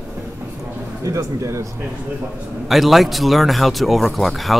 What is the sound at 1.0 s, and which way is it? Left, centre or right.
Speech, right.